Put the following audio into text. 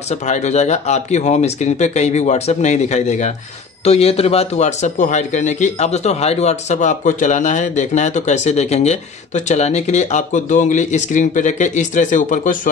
WhatsApp hide हो जाएगा, आपकी होम स्क्रीन पे कहीं भी व्हाट्सएप नहीं दिखाई देगा। तो ये तो बात व्हाट्सएप को हाइड करने की। अब दोस्तों हाइड व्हाट्सएप आपको चलाना है, देखना है तो कैसे देखेंगे? तो चलाने के लिए आपको दो उंगली स्क्रीन पर रख के इस तरह से ऊपर को।